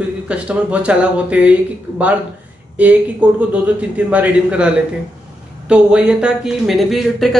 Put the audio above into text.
क्योंकि कस्टमर बहुत चालाक होते हैं, एक ही बार एक ही कोड को दो दो तीन तीन बार रिडीम करा लेते हैं। तो वही था कि मैंने भी ट्रिक।